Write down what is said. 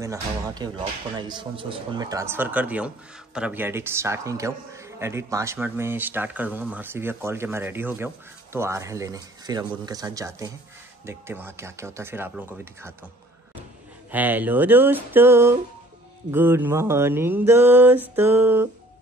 मैं नहा वहाँ के व्लॉग को ना इस फ़ोन से उस फ़ोन में ट्रांसफ़र कर दिया हूँ, पर अभी एडिट स्टार्ट नहीं किया हूँ। एडिट 5 मिनट में स्टार्ट कर दूँगा। महर्षि भैया कॉल के मैं रेडी हो गया हूँ, तो आ रहे हैं लेने, फिर हम उनके साथ जाते हैं, देखते हैं वहाँ क्या क्या होता है, फिर आप लोगों को भी दिखाता हूँ। हेलो दोस्तों, गुड मॉर्निंग दोस्तों।